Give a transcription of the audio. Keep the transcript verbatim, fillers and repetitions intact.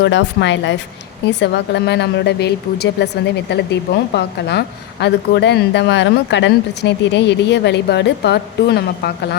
Of my life. இங்கே செவ்வாய்க்கிழமை நம்மளோட வேல் பூஜை ப்ளஸ் வந்து வெத்தலை தீபம் பார்க்கலாம். அது கூட இந்த வாரமும் கடன் பிரச்சனை தீர எளிய வழிபாடு பார்ட் டூ நம்ம பார்க்கலாம்.